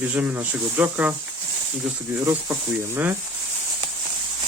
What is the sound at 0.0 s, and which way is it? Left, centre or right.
Speech, right.